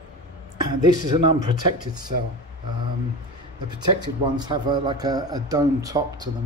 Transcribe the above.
This is an unprotected cell. The protected ones have a dome top to them.